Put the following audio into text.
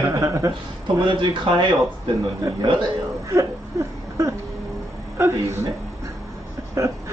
友達に買えよっつってんのに、やだよって。っていうね。